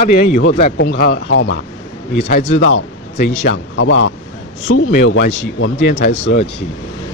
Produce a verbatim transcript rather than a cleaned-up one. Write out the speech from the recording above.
点以后再公开号码，你才知道真相，好不好？输没有关系，我们今天才十二期。